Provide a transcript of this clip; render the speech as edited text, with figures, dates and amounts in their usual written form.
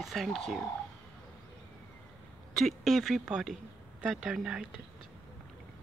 Thank you to everybody that donated.